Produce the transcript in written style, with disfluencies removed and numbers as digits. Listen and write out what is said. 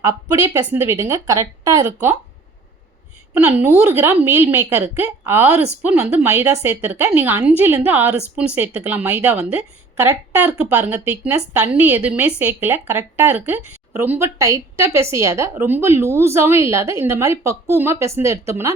அப்படியே பிசைந்து விடுங்க, கரெக்டாக இருக்கும். இப்போ நான் 100 கிராம் மீல் மேக்கருக்கு 6 ஸ்பூன் வந்து மைதா சேர்த்துருக்கேன். நீங்கள் 5லேருந்து 6 ஸ்பூன் சேர்த்துக்கலாம். மைதா வந்து கரெக்டாக இருக்குது பாருங்கள். திக்னஸ் தண்ணி எதுவுமே சேர்க்கல, கரெக்டாக இருக்குது. ரொம்ப டைட்டாக பிசையாத, ரொம்ப லூஸாகவும் இல்லாத இந்த மாதிரி பக்குவமாக பிசைந்து எடுத்தோம்னா.